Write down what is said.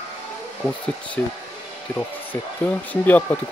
고스트칩 디럭스 세트, 신비아파트.